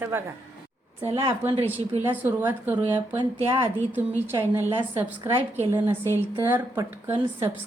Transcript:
बघा. चला, आपण रेसिपीला सुरुवात करूया, पण त्याआधी तुम्ही चॅनलला सबस्क्राईब केलं नसेल तर पटकन.